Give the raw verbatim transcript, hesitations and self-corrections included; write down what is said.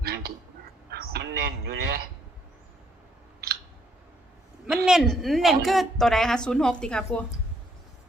มันเน้นอยู่เด้ มันเน้นเน้นคือตัวใดคะศูนย์หกติค่ะปู